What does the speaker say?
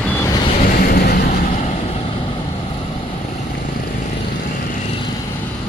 (no speech)